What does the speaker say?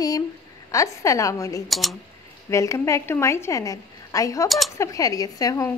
अस्सलाम वालेकुम, welcome back to my channel. I hope आप सब खैरियत से होंगे।